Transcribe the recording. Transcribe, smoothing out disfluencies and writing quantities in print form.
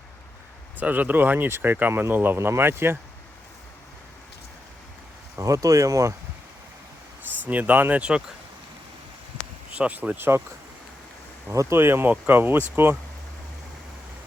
Це вже друга нічка, яка минула в наметі. Готуємо сніданочок, шашличок, готуємо кавуську.